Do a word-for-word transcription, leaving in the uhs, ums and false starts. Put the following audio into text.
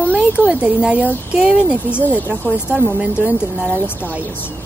Como médico veterinario, ¿qué beneficios le trajo esto al momento de entrenar a los caballos?